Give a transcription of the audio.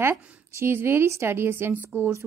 है। She is very studious and scores.